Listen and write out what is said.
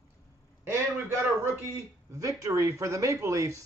And we've got a rookie victory for the Maple Leafs,